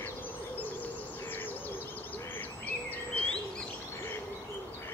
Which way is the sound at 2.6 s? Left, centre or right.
Centre.